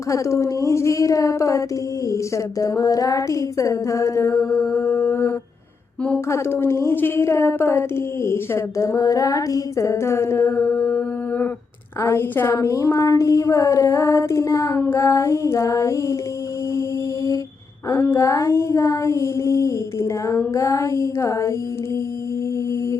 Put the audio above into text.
मुखातूनी झिरपती शब्द मराठीच धन. मुखातूनी झिरपती शब्द मराठीच धन. आईच्या मी मांडीवर तिनं अंगाई गाईली, अंगाई गाईली, तिनं अंगाई गाईली.